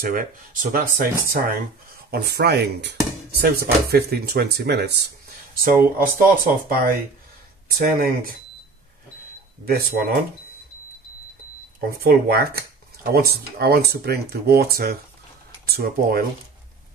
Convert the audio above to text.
To it, so that saves time on frying. Saves about 15-20 minutes. So I'll start off by turning this one on full whack. I want to bring the water to a boil.